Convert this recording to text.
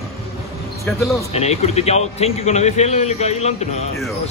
Skemmtilega, sko. En eykur þetta ekki á tenginguna við félögin líka í landinu? Jú.